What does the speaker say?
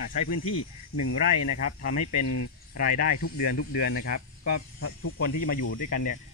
ใช้พื้นที่ 1 ไร่นะครับทำให้เป็นรายได้ทุกเดือนทุกเดือนนะครับ ก็ทุกคนที่มาอยู่ด้วยกันเนี่ย